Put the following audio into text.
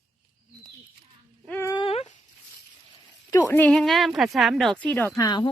จุนี่ให้งามค่ะ สามดอก สี่ดอก ห้า ห